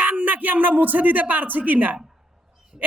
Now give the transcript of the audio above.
কান্না কি আমরা মুছে দিতে পারছি কি না?